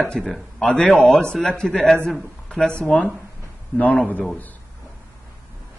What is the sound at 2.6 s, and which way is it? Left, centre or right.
A man's voice, centre.